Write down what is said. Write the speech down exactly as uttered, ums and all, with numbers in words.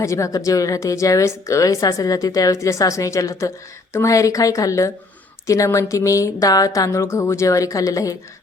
भाजी भाकर जेवले राहते. ज्यावेळेस अ, सासरी जाते, त्यावेळेस तिच्या सासूने विचारलं राहतं, तू माहेरी काय खाल्लं? तिनं म्हणते, मी डाळ, तांदूळ, गहू, ज्वारी खाल्लेलं आहे.